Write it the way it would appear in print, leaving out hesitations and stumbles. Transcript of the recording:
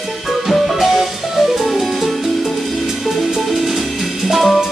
(no speech)